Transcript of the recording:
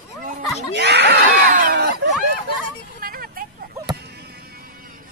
Mana HP-ku?